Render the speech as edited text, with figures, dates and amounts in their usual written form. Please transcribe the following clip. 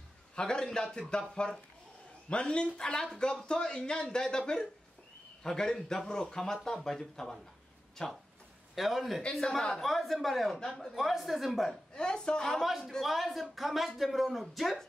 ሀገር እንዳትደፈር፣ ማንም ጠላት ገብቶ እኛ እንዳይደፍር፣ ሀገርን ደፍሮ ከመጣ በጅብ ተበላ። ቻው። ይኸውልህ ስማ፣ ቆይ ዝም በል፣ ይኸውልህ፣ ቆይ እስኪ ዝም በል። ከማሽ ጀምሮ ነው ጅብ።